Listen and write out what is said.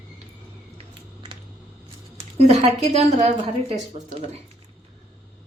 ಇದು ಹಾಕಿದ್ದೆ ಅಂದ್ರೆ ಭಾರಿ ಟೇಸ್ಟ್ ಬರ್ತದೆ ರೀ.